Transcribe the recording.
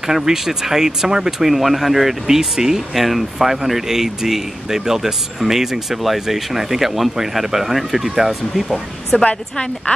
Kind of reached its height somewhere between 100 BC and 500 AD. They built this amazing civilization. I think at one point it had about 150,000 people. So by the time the